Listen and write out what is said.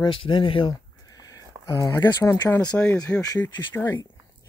Interested in it, I guess what I'm trying to say is he'll shoot you straight.